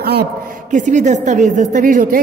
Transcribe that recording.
आप किसी भी दस्तावेज होते हैं।